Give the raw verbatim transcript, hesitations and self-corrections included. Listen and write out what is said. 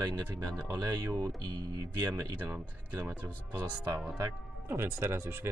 Kolejne wymiany oleju i wiemy, ile nam tych kilometrów pozostało, tak? No więc teraz już